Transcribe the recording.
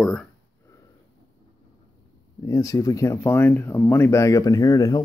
And see if we can't find a money bag up in here to help.